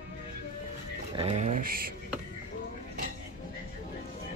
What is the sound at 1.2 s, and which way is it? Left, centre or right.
Speech, right.